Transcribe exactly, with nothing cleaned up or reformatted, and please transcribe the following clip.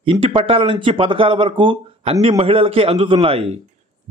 ఇంటి పట్టాల నుంచి పథకాల వరకు అన్ని మహిళలకే అందుతున్నాయి.